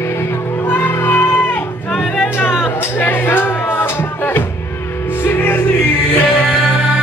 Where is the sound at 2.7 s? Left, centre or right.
Left.